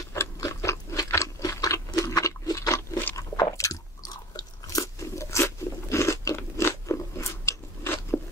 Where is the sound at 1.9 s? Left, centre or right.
Left.